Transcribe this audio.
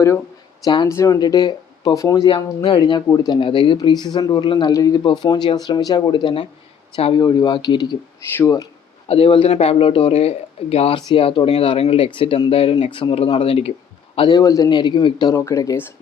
ഒരു ചാൻസിന് വേണ്ടിയിട്ട് പെർഫോം ചെയ്യാൻ നിന്ന് കഴിഞ്ഞാൽ കൂടി തന്നെ, അതായത് പ്രീ സീസൺ ടൂറിൽ നല്ല രീതിയിൽ പെർഫോം ചെയ്യാൻ ശ്രമിച്ചാൽ കൂടി തന്നെ ചാവി ഒഴിവാക്കിയിരിക്കും, ഷുവർ. അതേപോലെ തന്നെ പാബ്ലോ ടോറെ, ഗാർസിയ തുടങ്ങിയ താരങ്ങളുടെ എക്സിറ്റ് എന്തായാലും നെക്സ്റ്റ് സമ്മറിൽ നടന്നിരിക്കും. അതേപോലെ തന്നെ ആയിരിക്കും വിക്ടർ റോക്കയുടെ കേസ്.